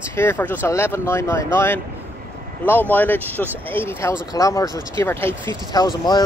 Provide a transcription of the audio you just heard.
It's here for just 11,999. Low mileage, just 80,000 kilometers, which give or take 50,000 miles.